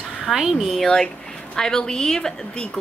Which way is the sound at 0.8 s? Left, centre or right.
Centre.